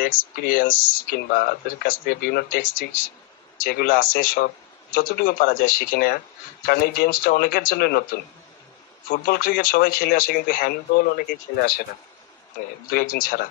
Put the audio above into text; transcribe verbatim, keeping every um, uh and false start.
Experience কিংবা তাদের কাছ থেকে বিভিন্ন টেক্সটিক্স যেগুলো আছে সব যতটুকু পারা যায় শিখে নেওয়া, কারণ এই গেমসটা অনেকের জন্য নতুন। ফুটবল ক্রিকেট সবাই খেলে আসে, কিন্তু হ্যান্ডবল অনেকেই খেলে আসে না, মানে দু একজন ছাড়া।